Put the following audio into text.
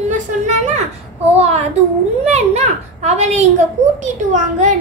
உண்மை சொன்னானா, ஓ அது உண்மைன்னா அவளை இங்க கூட்டிட்டு வாங்க.